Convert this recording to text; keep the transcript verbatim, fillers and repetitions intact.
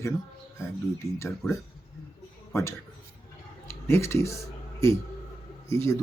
নাও, এক দুই তিন চার করে পঞ্চাশ। নেক্সট is এই এই যে।